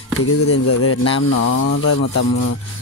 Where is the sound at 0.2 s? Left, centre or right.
Left.